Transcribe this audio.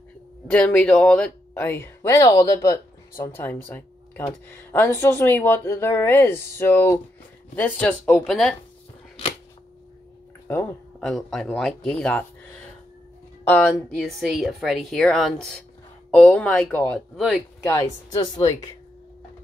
Didn't read all it. I read all of it, but sometimes I can't. And it shows me what there is. So let's just open it. Oh, I like that. And you see Freddy here, and oh my god, look guys, just look.